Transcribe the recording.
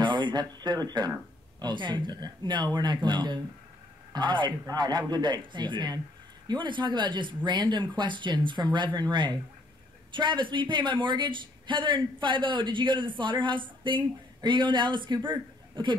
No, he's at the Civic Center. Okay. Oh, Civic, okay. No, we're not going to All right, have a good day. Thanks, man. You want to talk about just random questions from Reverend Ray. Travis, will you pay my mortgage? Heather and 5-0, did you go to the slaughterhouse thing? Are you going to Alice Cooper? Okay.